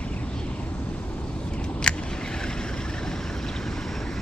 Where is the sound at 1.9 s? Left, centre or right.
Centre.